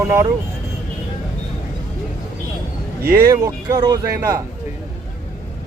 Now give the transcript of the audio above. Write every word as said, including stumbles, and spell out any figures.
ఉన్నారు. ఏ ఒక్క రోజైనా.